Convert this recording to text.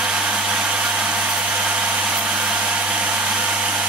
(no speech)